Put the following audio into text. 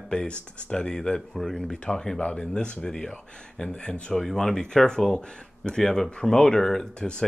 Based study that we're going to be talking about in this video. And so you want to be careful if you have a promoter to say,